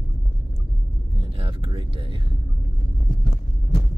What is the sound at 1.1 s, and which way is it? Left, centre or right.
Vehicle, right.